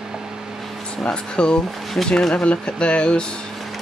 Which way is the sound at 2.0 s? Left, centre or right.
Left.